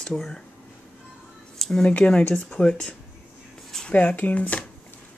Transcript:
Store. And then again, I just put backings.